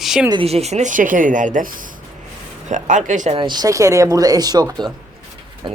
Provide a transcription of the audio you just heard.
Şimdi diyeceksiniz Şekeri nerede? Arkadaşlar, hani Şekeri'ye burada eş yoktu. Hani